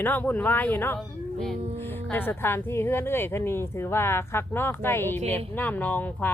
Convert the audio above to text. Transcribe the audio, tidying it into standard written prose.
เนาะวุ่นวายอยู่เนาะ แม่น แต่สถานที่เฮือนเอื้อยคนนี้ถือว่าคักเนาะใกล้แบบน้ำนองผา